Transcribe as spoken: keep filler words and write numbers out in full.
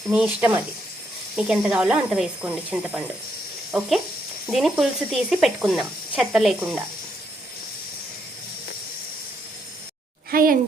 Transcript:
మీ ఇష్టం అది, మీకు ఎంత కావాలో అంత వేసుకోండి చింతపండు. ఓకే, దీన్ని పులుసు తీసి పెట్టుకుందాం చెత్త లేకుండా. హాయ్ అండి.